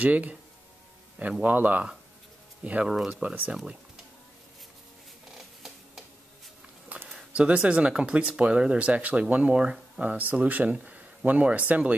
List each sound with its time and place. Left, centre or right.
0.0 s speech: right
1.4 s speech: right
7.1 s speech: centre